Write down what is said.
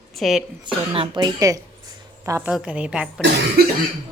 சரி சரி, நான் போயிட்டு பாப்பாவுக்கு அதை பேக் பண்ணி.